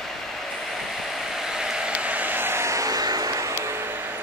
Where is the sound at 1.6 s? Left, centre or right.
Centre; by 3.5 s right.